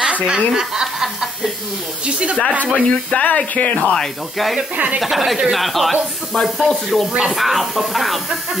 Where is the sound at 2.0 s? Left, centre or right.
Right.